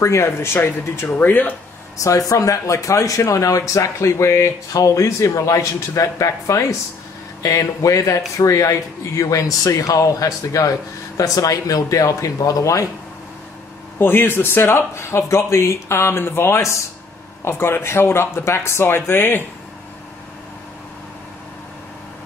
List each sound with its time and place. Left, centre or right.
0.0 s speech: left
1.1 s speech: left
2.0 s speech: left
13.9 s speech: left